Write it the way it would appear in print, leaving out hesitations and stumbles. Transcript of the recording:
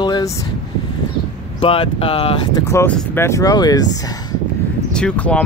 Is. But the closest metro is 2 kilometers.